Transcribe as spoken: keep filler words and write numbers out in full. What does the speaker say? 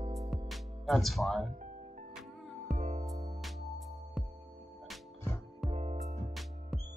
That's fine.